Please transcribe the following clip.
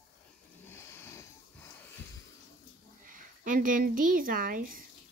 And then these eyes.